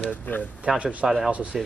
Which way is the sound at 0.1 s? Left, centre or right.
Left.